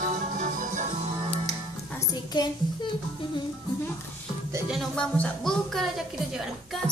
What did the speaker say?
Así que entonces ya nos vamos a buscar, ya quiero llevar a mi casa.